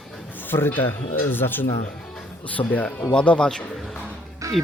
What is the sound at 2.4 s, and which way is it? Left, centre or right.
Speech, left.